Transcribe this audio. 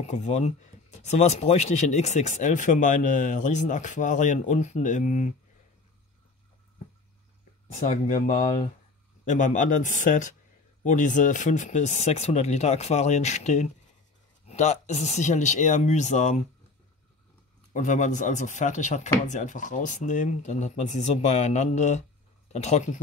Gewonnen. Sowas bräuchte ich in XXL für meine Riesenaquarien unten im, sagen wir mal, in meinem anderen Set, wo diese 500 bis 600 Liter Aquarien stehen. Da ist es sicherlich eher mühsam. Und wenn man das also fertig hat, kann man sie einfach rausnehmen. Dann hat man sie so beieinander. Dann trocknet